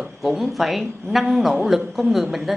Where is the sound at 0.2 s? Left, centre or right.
Centre.